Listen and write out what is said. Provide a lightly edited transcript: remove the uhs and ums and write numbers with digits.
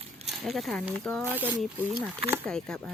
ในกระถางนี้ก็จะมีปุ๋ยหมักขี้ไก่กับ